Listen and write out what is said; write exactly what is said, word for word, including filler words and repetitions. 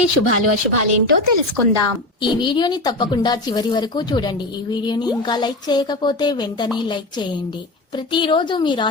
శుభాలు అశుభాలేంటో తెలుసుకుందాం. ఈ వీడియోని తప్పకుండా చివరి వరకు చూడండి. ఈ వీడియోని ఇంకా లైక్ చేయకపోతే వెంటనే లైక్ చేయండి. ప్రతిరోజు మీ.